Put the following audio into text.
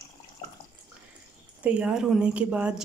तैयार होने के बाद।